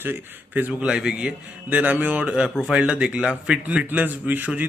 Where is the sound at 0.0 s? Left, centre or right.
Right.